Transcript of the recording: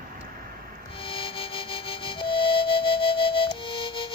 (no speech)